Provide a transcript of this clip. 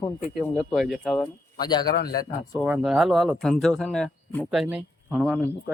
કે હું લેતો આવી ખાવાનું. મજા કરો ને લેતા. હા, તો વાંધો નહીં. હાલો હાલો, ધંધો છે ને મુકાય નહીં, ભણવાનું મુકાય.